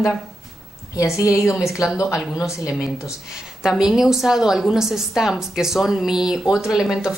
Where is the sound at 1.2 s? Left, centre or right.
Left.